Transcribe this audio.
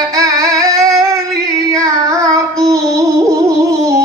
آل يعقوب.